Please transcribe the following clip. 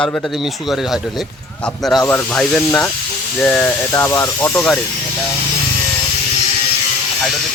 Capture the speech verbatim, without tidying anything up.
চার ব্যাটারি মিশু গাড়ির হাইড্রোলিক। আপনারা আবার ভাইবেন না যে এটা আবার অটো গাড়ির, এটা হাইড্রোলিক।